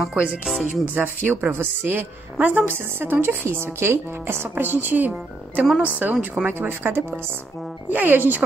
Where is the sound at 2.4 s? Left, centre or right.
Right.